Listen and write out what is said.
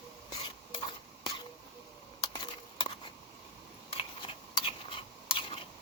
(no speech)